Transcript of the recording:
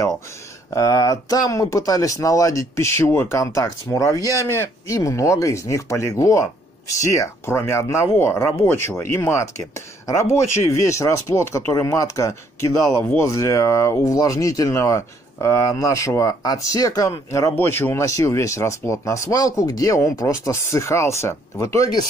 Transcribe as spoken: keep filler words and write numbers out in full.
Там мы пытались наладить пищевой контакт с муравьями, и много из них полегло. Все, кроме одного, рабочего и матки. Рабочий весь расплод, который матка кидала возле увлажнительного нашего отсека, рабочий уносил весь расплод на свалку, где он просто ссыхался. В итоге